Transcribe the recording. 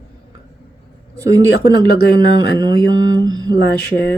So, hindi ako naglagay ng ano, yung lashes.